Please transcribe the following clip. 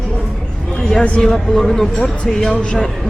Я з'їла половину порції, я вже.